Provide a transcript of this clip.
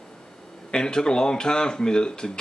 And it took a long time for me to